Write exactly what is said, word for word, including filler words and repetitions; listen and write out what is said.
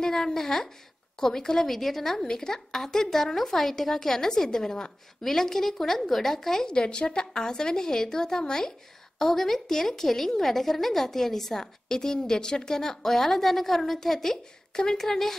නම් නැහැ. කොමිකල විදියට නම් මේකට අති දරුණු ෆයිට් එකක් යන්න සිද්ධ වෙනවා. විලන් කෙනෙක් වුණත් ගොඩක් අය ඩෙඩ්ෂොට් ආස වෙන හේතුව තමයි ඔහුගේ මේ තියෙන කෙලින් වැඩ කරන ගතිය නිසා. ඉතින් ඩෙඩ්ෂොට් ගැන ඔයාලා දන්න කරුණුත් ඇති කමෙන්ට් කරන්න.